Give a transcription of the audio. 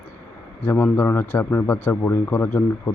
যেমন ধরেন হচ্ছে আপনার বাচ্চার বোর্ডিং করার জন্য।